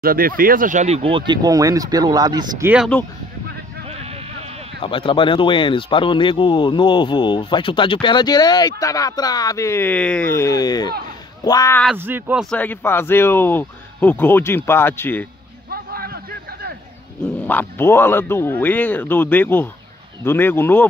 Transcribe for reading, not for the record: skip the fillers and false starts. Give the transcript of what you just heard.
A defesa já ligou aqui com o Enes pelo lado esquerdo. Vai trabalhando o Enes para o Nego Novo. Vai chutar de perna direita na trave. Quase consegue fazer o gol de empate. Uma bola do Nego Novo.